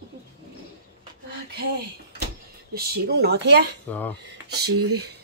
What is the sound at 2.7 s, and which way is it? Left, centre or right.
Speech, right.